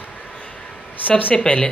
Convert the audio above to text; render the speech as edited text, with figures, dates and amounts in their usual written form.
सबसे पहले।